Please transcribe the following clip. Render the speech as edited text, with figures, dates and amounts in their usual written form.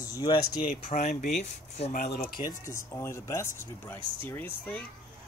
USDA prime beef for my little kids, because only the best, because we braai seriously.